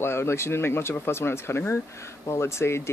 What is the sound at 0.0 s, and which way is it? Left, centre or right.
Speech, left.